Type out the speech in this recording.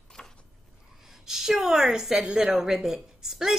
Sure, said Little Ribbit. Splish,